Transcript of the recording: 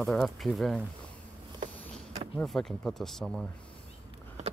Another FPVing. I wonder if I can put this somewhere.